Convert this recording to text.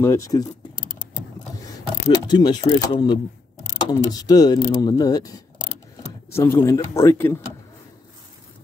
Much, because put too much stress on the stud and on the nut, something's going to end up breaking.